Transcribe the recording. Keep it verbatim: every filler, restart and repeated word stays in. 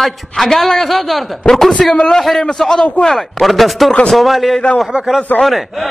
Xaggaa laga soo doorta? War kursiga ma loo xiray mase codow ku helay? War dastuurka Soomaaliya idaan waxba kala socone.